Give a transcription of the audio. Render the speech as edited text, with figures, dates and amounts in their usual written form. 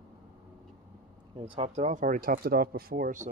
I topped it off. I already topped it off before, so.